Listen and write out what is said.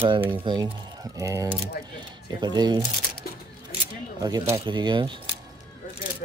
Find anything, and if I do, I'll get back with you guys.